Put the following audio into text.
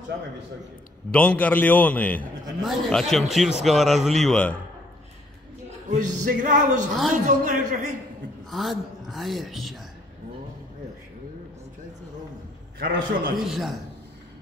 Самый высокий. Дон Корлеоне Очамчирского разлива. Зегь раҳа узхьӡу лныҳәаҿа ҳәи? Ан аиҳәшьа. Хорошо начал. Лиза.